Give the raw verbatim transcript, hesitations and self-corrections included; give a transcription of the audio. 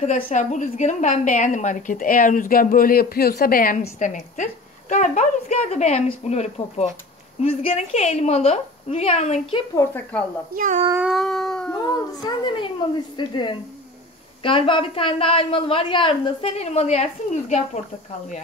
Arkadaşlar bu Rüzgar'ın ben beğendim hareketi. Eğer Rüzgar böyle yapıyorsa beğenmiş demektir. Galiba Rüzgar da beğenmiş bu lollipopu. Rüzgar'ınki elmalı, Rüya'nınki portakallı. Ya. Ne oldu? Sen de mi elmalı istedin? Galiba bir tane daha elmalı var. Yarın da sen elmalı yersin, Rüzgar portakallı yer.